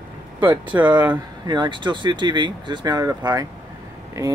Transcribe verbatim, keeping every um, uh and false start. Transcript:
But, uh, you know, I can still see the T V because it's mounted up high.